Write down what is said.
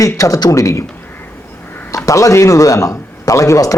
ചതച്ചുകൊണ്ടിരിക്കും. തള്ള ചെയ്യുന്നത് തന്നെ. തള്ളയ്ക്ക് വസ്ത്രം.